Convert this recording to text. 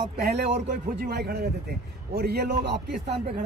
पहले और कोई फौजी भाई खड़े रहते थे और ये लोग आपके स्थान पे खड़े।